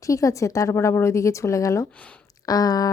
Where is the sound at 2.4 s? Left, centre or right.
Left.